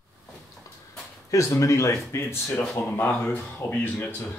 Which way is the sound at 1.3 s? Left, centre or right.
Left.